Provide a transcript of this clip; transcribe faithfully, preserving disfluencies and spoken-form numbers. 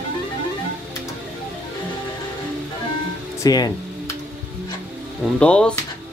cien. Un dos.